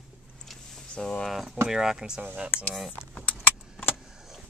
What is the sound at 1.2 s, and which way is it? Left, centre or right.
Speech, centre.